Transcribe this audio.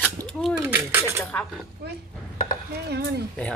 อุ้ย เผ็ดเหรอครับ อุ้ยแม่ยังอันนี้